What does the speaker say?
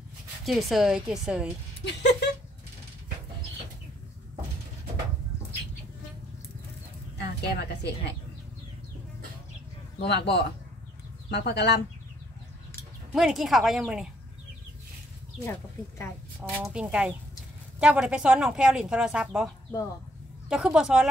จื่อเสยจื่อเสย อ่ะแกมากระเสกให้ บ่มักบ่ มักผักกะหล่ำ มื้อนี้กินข้าวกันยังมื้อนี้ อยากกับปิ้งไก่ อ๋อปิ้งไก่ เจ้าบ่ได้ไปสอนน้องแพรวหลินโทรศัพท์บ่ บ่ เจ้าคือบ่สอน